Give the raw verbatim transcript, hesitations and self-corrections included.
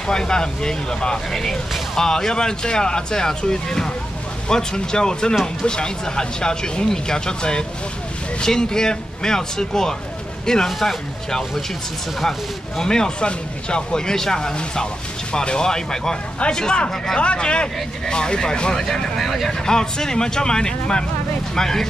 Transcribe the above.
块应该很便宜了吧？啊，要不然这样啊，这样注意听啊。我春椒，我真的我不想一直喊下去，我们物件足济。今天没有吃过，一人带五条回去吃吃看。我没有算你比较贵，因为现在还很早了，一百六啊，一百块。哎，一百，啊，一百块。好吃你们就买你买买一。